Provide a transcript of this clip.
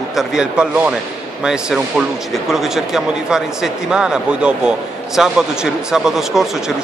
Buttar via il pallone, ma essere un po' lucidi. È quello che cerchiamo di fare in settimana. Poi dopo sabato scorso ci è